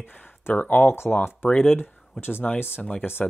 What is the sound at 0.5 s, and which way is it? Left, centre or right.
Speech, left.